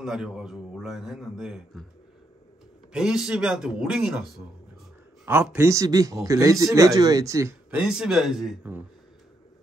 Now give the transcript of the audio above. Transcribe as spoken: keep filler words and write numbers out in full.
날이어가지고 온라인 했는데 음. 벤시비한테 오링이 났어. 아, 벤시비? 어, 그 레지 벤시비 레주어였지. 벤시비 알지? 어.